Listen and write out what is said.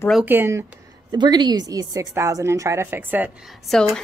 Broken. We're going to use E6000 and try to fix it. So